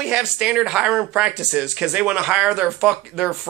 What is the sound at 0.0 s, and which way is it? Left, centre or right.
Speech, centre.